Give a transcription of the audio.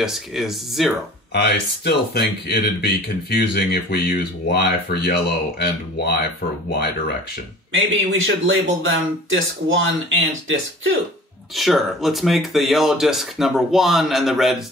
Disk is 0. I still think it'd be confusing if we use Y for yellow and Y for Y direction. Maybe we should label them disk 1 and disk 2. Sure, let's make the yellow disk number 1 and the red